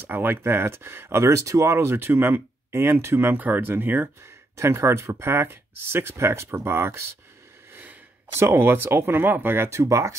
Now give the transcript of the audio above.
I like that. There is two autos or two mem and two MemCards in here. 10 cards per pack, 6 packs per box. So let's open them up. I got two boxes.